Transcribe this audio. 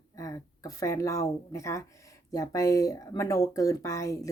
กับแฟนเรานะคะ อย่าไปมโนเกินไป